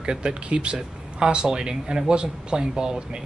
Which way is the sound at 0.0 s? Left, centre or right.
Right.